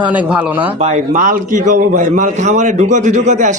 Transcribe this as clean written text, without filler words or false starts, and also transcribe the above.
অনেক ভালো না? ভাই মাল কি কব ভাই, মাল খামারে ঢুকাতে ঢুকাতে।